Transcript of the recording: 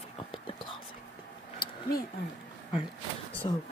We open the closet. Me, alright. Alright, so.